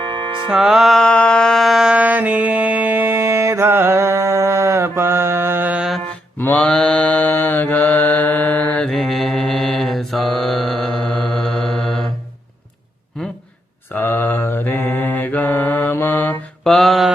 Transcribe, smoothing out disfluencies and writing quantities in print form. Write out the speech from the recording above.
सा नी ध प म ग रे सा। सा रे ग म प।